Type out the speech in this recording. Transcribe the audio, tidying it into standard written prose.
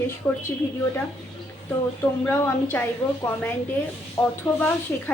শেষ করছি ভিডিওটা। তো তোমরাও আমি চাইবো কমেন্টে অথবা সেখানে।